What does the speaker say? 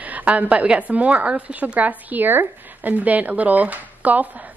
But we got some more artificial grass here, and then a little golf